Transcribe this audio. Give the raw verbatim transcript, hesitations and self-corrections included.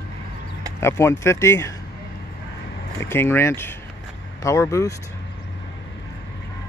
F one fifty, the King Ranch Power Boost.